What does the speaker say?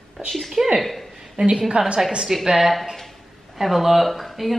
But she's cute. Then you can kind of take a step back, have a look. Are you gonna